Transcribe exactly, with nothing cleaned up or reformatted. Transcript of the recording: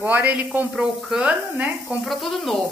Agora ele comprou o cano, né? Comprou tudo novo.